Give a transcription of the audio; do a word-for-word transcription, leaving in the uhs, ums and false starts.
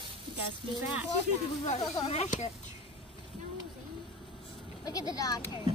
You guys move back. Smash it. Look at the dog.